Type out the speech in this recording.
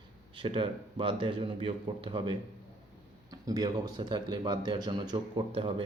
সেটা বাদ দেওয়ার জন্য বিয়োগ করতে হবে, বিয়োগ অবস্থায় থাকলে বাদ দেওয়ার জন্য যোগ করতে হবে।